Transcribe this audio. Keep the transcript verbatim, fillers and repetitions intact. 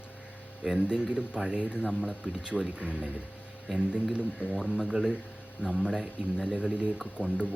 എന്തെങ്കിലും പഴയത് നമ്മളെ പിടിച്ചു വലിക്കുന്നുണ്ടെങ്കിൽ, എന്തെങ്കിലും ഓർമ്മകൾ നമ്മുടെ ഇന്നലകളിലേക്ക് കൊണ്ടുപോ.